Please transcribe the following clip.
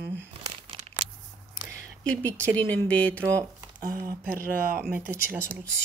Il bicchierino in vetro per metterci la soluzione.